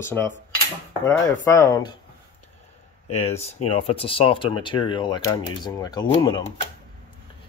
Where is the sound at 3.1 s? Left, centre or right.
Left.